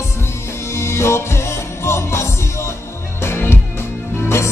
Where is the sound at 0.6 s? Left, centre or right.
Left.